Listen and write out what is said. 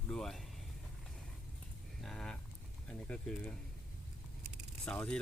ด้วย นะฮะอันนี้ก็คือ เสาที่